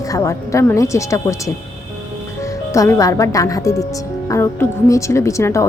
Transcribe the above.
খাওয়াটা মানে চেষ্টা করছে। তো আমি বারবার ডান হাতে দিচ্ছি। আর একটু ঘুমিয়েছিল, বিছানাটা।